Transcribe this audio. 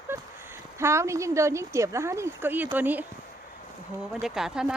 เท้านี่ยิ่งเดินยิ่งเจ็บนะคะนี่เก้าอี้ตัวนี้ โอ้โหบรรยากาศท่าน้ำ